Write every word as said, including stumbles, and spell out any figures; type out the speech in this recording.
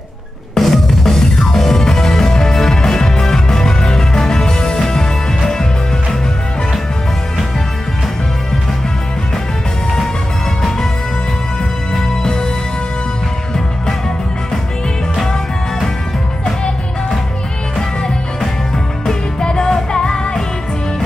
カラフルに染まる正義の光で北の大地。